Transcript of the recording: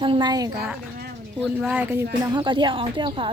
ทางในก็ วุ่นวายกันอยู่พี่น้องเฮาก็เที่ยวออกเที่ยวเข้า